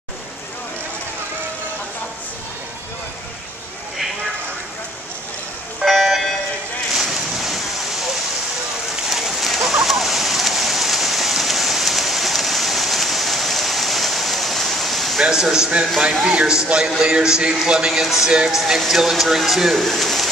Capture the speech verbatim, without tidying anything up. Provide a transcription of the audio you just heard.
Messerschmitt might be your slight leader. Shane Fleming in six, Nick Dillinger in two.